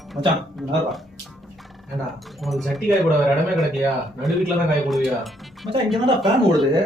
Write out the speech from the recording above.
மச்சான், கொஞ்ச நேரம். ஏண்டா, உனக்கு சட்டி காய போட வேற இடமே கிடைக்கலையா? நடு வீட்டுல தான் காய போடுவியா? மச்சான், இங்க தான்டா ஃபேன் ஓடுது.